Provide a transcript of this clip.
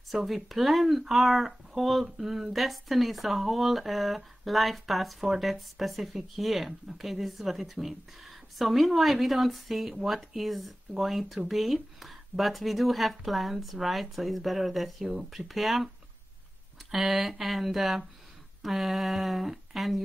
So we plan our whole destinies, our whole life path for that specific year. Okay, this is what it means. So meanwhile, we don't see what is going to be, but we do have plans, right? So it's better that you prepare and